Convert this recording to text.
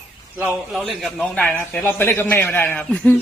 เราเล่นกับน้องได้นะแต่เราไปเล่นกับแม่ไม่ได้นะครับ